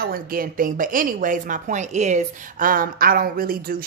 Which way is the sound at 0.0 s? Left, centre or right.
Right.